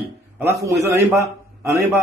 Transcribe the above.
Alafu mwenzio anaimba.